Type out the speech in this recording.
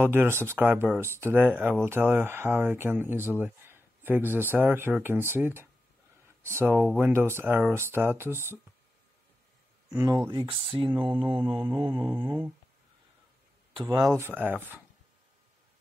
Hello dear subscribers, today I will tell you how you can easily fix this error. Here you can see it. So Windows error status 0xC00000012F.